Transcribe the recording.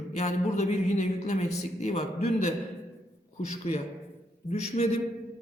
Yani burada bir yine yüklem eksikliği var. Dün de kuşkuya düşmedim.